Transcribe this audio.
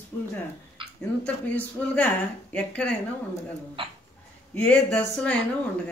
పీస్ఫుల్గా, ఇంత పీస్ఫుల్గా ఎక్కడైనా ఉండగలము, ఏ దశలో అయినా ఉండగలం.